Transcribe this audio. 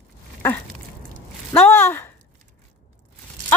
아, 나와!